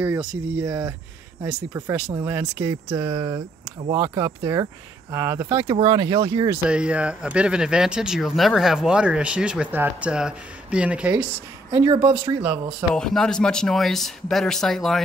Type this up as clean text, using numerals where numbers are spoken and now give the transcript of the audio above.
Here you'll see the nicely professionally landscaped walk up there. The fact that we're on a hill here is a bit of an advantage. You'll never have water issues with that being the case. And you're above street level, so not as much noise, better sight line.